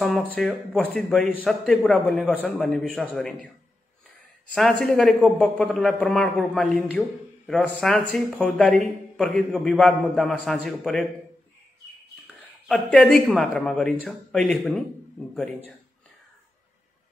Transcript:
समक्ष उपस्थित भई सत्य कुरा बोल्ने गर्छन् भन्ने विश्वास गरिन्थ्यो। साँचीले गरेको बकपत्रलाई प्रमाणको रूपमा लिन्थ्यो र साँची फौजदारी प्रकृतिको विवाद मुद्दामा साँचीको प्रयोग अत्याधिक मात्रामा गरिन्छ, अहिले पनि गरिन्छ।